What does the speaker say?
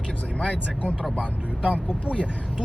Займається контрабандою. Там купує, тут.